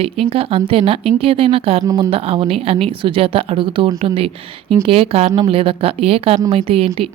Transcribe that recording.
ఇంకా అంతేనా, ఇంకేదైనా కారణం ఉందా అవని అని సుజాత అడుగుతూ ఉంటుంది. ఇంకే కారణం లేదక్క, ఏ కారణమైతే ఏంటి?